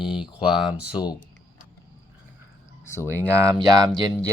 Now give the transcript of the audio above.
ความสุข สวยงามยามเย็นๆ